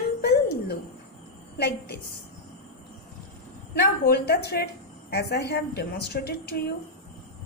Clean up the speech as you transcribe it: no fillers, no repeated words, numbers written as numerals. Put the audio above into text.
Simple loop like this. Now hold the thread as I have demonstrated to you.